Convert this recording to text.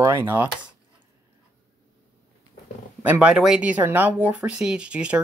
Rhinox. And by the way, these are not War for Siege, these are